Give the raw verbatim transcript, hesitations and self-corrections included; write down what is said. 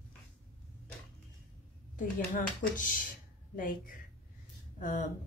तो यहाँ कुछ लाइक।